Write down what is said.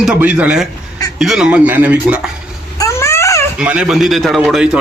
ಅಂತ ಬೈದಾಳೆ. ಇದು ನಮ್ಮ ಜ್ಞಾನವಿ ಗುಣ. ಮನೆ ಬಂದಿದೆ ತಡ ಓಡೋಯ್ತಾಳೆ.